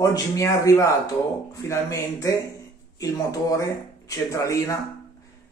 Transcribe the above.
Oggi mi è arrivato finalmente il motore centralina.